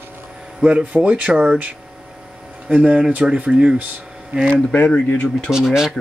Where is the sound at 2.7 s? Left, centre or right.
Right.